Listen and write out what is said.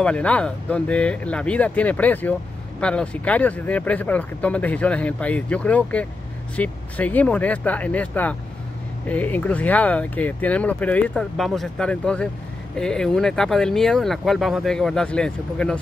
Vale nada, donde la vida tiene precio para los sicarios y tiene precio para los que toman decisiones en el país. Yo creo que si seguimos en esta encrucijada que tenemos los periodistas, vamos a estar entonces en una etapa del miedo en la cual vamos a tener que guardar silencio, porque